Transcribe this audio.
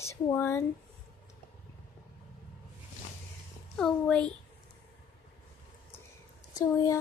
One. Oh wait. So we